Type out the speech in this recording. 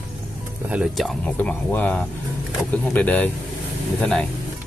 Có thể lựa chọn một cái mẫu ổ cứng HDD như thế này.